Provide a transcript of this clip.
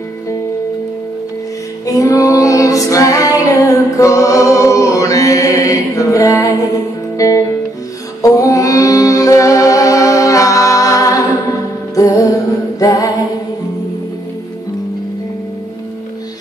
In ons kleine koninkrijk, onderaan de dijk.